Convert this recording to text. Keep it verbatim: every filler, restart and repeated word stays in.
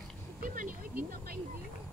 Okay man ni oy, kita kay view.